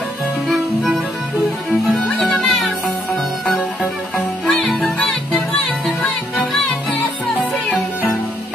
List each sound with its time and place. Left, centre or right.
1.7 s music: centre
4.5 s music: centre
4.7 s music: centre